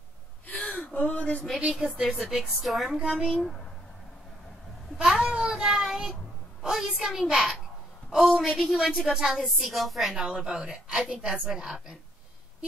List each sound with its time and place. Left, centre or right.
0.5 s gasp: left
1.7 s a woman's voice: centre
4.9 s speech: centre
5.3 s child singing: centre
6.6 s a woman's voice: centre